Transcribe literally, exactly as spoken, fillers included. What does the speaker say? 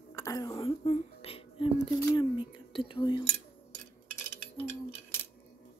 I don't know. And I'm doing a makeup tutorial. So.